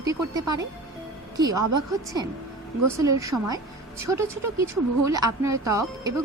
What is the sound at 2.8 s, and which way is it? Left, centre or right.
Speech, centre.